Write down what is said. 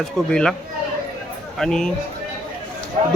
कोबीला आणि.